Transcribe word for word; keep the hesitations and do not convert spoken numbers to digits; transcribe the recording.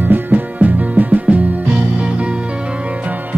(no speech)